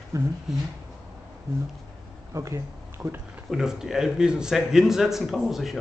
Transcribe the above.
Mhm. Mhm. Okay, gut. Und auf die Elbwiesen hinsetzen kann man sich ja.